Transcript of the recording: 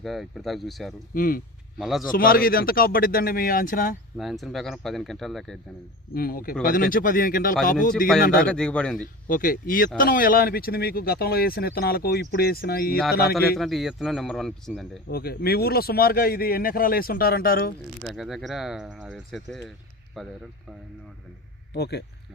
ఇప్పుడు దాకా చూశారు. మళ్ళా సుమారుగా ఇది ఎంత కాపు పడిద్దండి మీ అంచనా? నా అంచనా ప్రకారం 15 క్వింటాల దాకా అయిద్దండి. ఓకే, 10 నుంచి 15 క్వింటాల కాపు 10 నుంచి 15 దాకా దిగిందంటారు. దిగుబడి ఉంది. ఓకే, ఈ విత్తనం ఎలా అనిపించింది మీకు గతంలో వేసిన విత్తనాలకు ఇప్పుడు వేసిన ఈ నా గతంలో విత్తనానికి? విత్తనం ఈ విత్తనం నెంబర్ 1 అనిపించిందండి. ఓకే, మీ ఊర్లో సుమారుగా ఇది ఎన్ని ఎకరాలు వేసి ఉంటారంటారు? దగ్గర దగ్గర నాకు తెలిసి అయితే 10 ఎకరాలు పైన ఉంటుందండి. ఓకే.